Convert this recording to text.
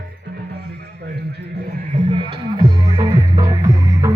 Mixed by DJ.